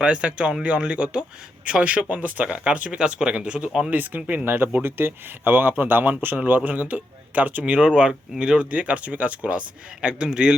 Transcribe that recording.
Price থাকছে only only কত? 650 টাকা। কারচুপি কাজ করা কিন্তু, শুধু only screen print না, এটা বডিতে এবং আপনার দামান পোষণে, লোয়ার পোষণে কিন্তু কারচুপি mirror work, mirror দিয়ে কারচুপি কাজ করা আছে, একদম রিয়েল।